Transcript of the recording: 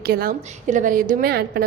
இதில் வேறு எதுவுமே ஆட் பண்ண.